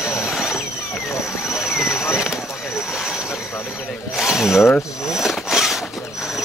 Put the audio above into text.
Nurse.